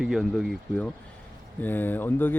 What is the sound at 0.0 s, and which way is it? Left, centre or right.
Speech, centre.